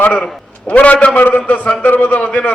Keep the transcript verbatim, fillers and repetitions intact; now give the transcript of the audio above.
ಮಾಡಿದ್ರು. ಹೋರಾಟ ಮಾಡಿದಂತ ಸಂದರ್ಭದಲ್ಲಿ ಅದೇನೋ.